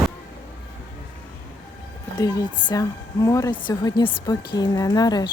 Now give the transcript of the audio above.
Подивіться, море сьогодні спокійне, нарешті.